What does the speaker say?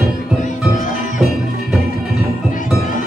(no speech)